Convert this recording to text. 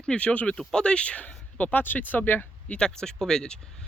Mnie wziął, żeby tu podejść, popatrzeć sobie i tak coś powiedzieć.